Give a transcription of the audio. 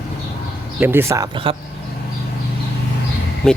เล่มที่ 3 นะครับ มีด